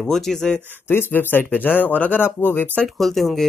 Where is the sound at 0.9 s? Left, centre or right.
Left.